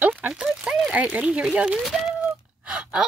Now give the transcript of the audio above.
Oh, I'm so excited. All right, ready? Here we go. Here we go. Oh.